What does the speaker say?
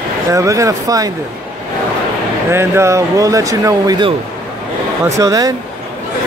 And we're gonna find it. And we'll let you know when we do. Until then,